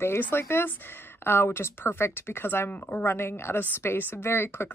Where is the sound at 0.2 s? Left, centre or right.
Left.